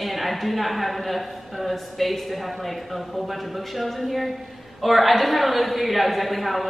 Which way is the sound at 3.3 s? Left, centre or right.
Centre.